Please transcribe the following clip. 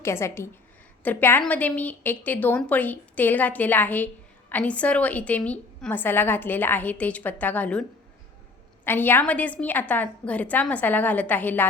त्यासाठी तर पॅनमध्ये मी 1 ते 2 पळी तेल घातलेलं आहे आणि सर्व इथे मी मसाला घातलेला आहे तेजपत्ता घालून. आणि यामध्येच मी आता घरचा मसाला घालत आहे लाल.